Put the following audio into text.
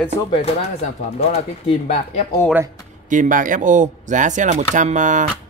Bên shop về cho bác cái sản phẩm đó là cái kìm bạc FO đây. Kìm bạc FO giá sẽ là 100.